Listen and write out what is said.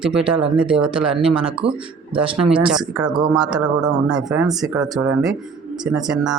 పీఠాలు అన్ని దేవతలు అన్ని మనకు దర్శనం ఇచ్చారు. ఇక్కడ గోమాతలు కూడా ఉన్నాయి ఫ్రెండ్స్. ఇక్కడ చూడండి, చిన్న చిన్న.